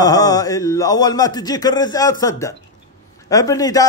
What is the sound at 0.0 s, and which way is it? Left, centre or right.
A man's voice, centre.